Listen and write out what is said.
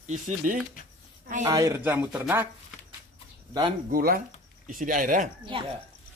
Isi di air jamu ternak dan gula isi di air ya. Ya.